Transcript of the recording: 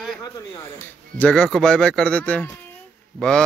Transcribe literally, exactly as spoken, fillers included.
जगह को bye bye कर देते हैं, बाय।